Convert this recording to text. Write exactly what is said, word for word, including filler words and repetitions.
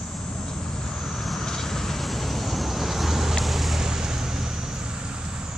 (no speech)